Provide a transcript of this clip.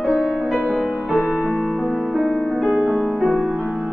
(no speech)